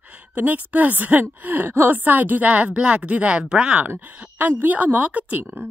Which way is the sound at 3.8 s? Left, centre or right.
Right.